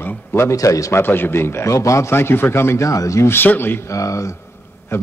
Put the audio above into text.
Let me tell you, it's my pleasure being back. Well, Bob, thank you for coming down. You certainly have